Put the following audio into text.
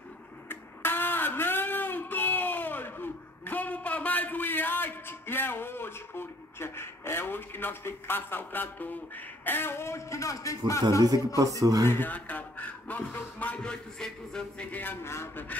Ah, não, doido! Vamos para mais um react! E é hoje, Corinthians. É hoje que nós temos que passar o trator. É hoje que nós temos que passar o Fortaleza que passou. Ganhar, cara. Nós estamos com mais de 800 anos sem ganhar nada.